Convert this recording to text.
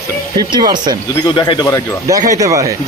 50%। যদি কেউ দেখাইতে পারে এক জোড়া। দেখাইতে পারে।